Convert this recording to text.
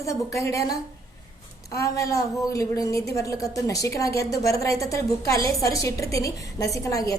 ಬುಕ್ಕ ಹಿಡ್ಯಾನ. ಆಮೇಲೆ ಹೋಗ್ಲಿ ಬಿಡು, ನಿದ್ದೆ ಬರ್ಲಿಕತ್ತು, ನಶಿಕನಾಗ ಎದ್ದು ಬರೆದ್ರೆ ಆಯ್ತಂತೇಳಿ ಬುಕ್ಕ ಅಲ್ಲೇ ಸರಿಸಿ ಇಟ್ಟಿರ್ತೀನಿ. ನಸಿಕನಾಗ.